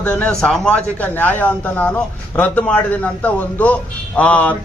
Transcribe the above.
ಸಾಮಾಜಿಕ ನ್ಯಾಯ ಅಂತ ನಾನು ರದ್ದು ಮಾಡಿದ್ದೀನಂತ ಒಂದು.